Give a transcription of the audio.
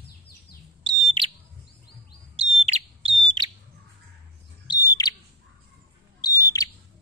(no speech)